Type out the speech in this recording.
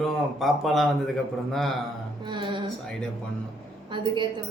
பாப்பாலாம் வந்ததுக்கப்புறம் தான் ஐடியா பண்ணணும். அதுக்கேற்ற.